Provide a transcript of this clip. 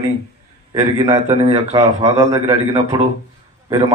ఎరిగిన అతని యొక్క పాదాల దగ్గర అడిగినప్పుడు మీరు.